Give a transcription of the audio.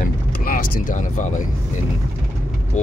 Blasting down a valley in